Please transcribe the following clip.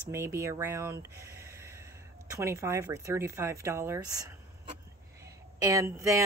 Maybe around $25 or $35. And then